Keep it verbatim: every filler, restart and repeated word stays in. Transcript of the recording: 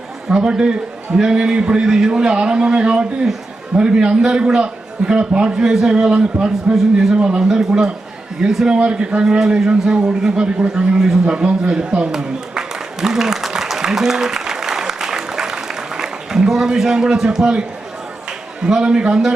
కాబట్టి ఇక నేను ఇప్పుడు ఇది ఈరోజు ఆరంభమే కాబట్టి మరి మీ అందరు కూడా ఇక్కడ పార్టిసిపేట్ చేసే వాళ్ళ పార్టిసిపేషన్ చేసే వాళ్ళందరూ కూడా గెలిచిన వారికి కంగ్రాచులేషన్స్, ఓడిన వారికి కూడా కంగ్రాచులేషన్స్ అడ్వాన్స్గా చెప్తా ఉన్నాను మీకు. అయితే ఇంకొక విషయం కూడా చెప్పాలి. ఇవాళ మీకు అందరు.